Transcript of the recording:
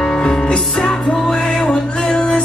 They sap away what little is.